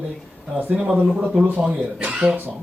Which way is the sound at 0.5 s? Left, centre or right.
Right.